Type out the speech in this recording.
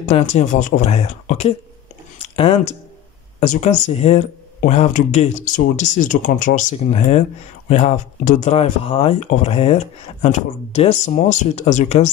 19 volt over here. Okay, and as you can see here, we have the gate. So this is the control signal here. We have the drive high over here, and for this MOSFET, as you can